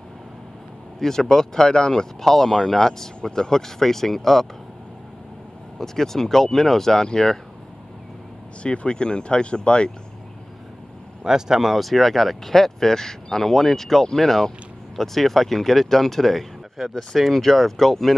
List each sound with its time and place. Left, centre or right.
0.9 s speech: centre
5.8 s speech: centre
8.6 s speech: left
11.2 s speech: centre
11.7 s speech: centre